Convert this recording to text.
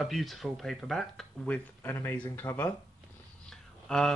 A beautiful paperback with an amazing cover.